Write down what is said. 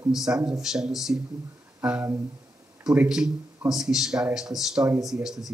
Começamos, ou fechando o círculo, por aqui consegui chegar a estas histórias e estas